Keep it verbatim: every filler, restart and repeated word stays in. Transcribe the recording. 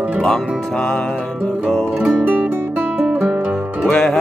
Long time ago. Where